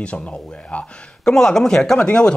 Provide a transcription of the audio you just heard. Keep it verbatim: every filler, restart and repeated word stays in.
信號嘅嚇。咁好啦，咁其實今日點解會同